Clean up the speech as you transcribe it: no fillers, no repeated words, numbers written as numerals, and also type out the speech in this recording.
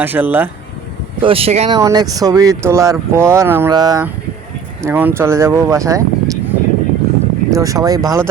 মাশাআল্লাহ। তো সেখানে অনেক ছবি তোলার পর আমরা এখন চলে যাব বাসায়। তো সবাই ভালো।